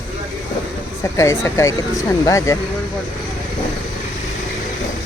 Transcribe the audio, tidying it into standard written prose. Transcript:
सकाळी सकाळी किती छान भाज्या.